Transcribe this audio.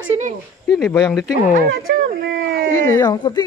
Sini. Ini bah yang ditengok. Alah, comel. Ini yang kau tengok.